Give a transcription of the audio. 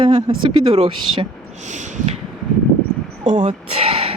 Собі дорожче. От.